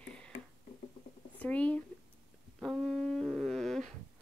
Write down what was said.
3.